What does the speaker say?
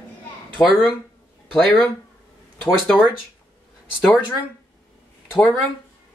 Toy room, playroom, toy storage, storage room, toy room.